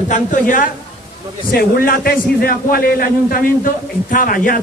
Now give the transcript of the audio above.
Tanto ya, según la tesis de Aqualia el ayuntamiento, estaba ya.